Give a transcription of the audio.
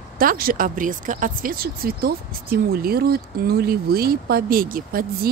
Также обрезка отцветших цветов стимулирует нулевые побеги.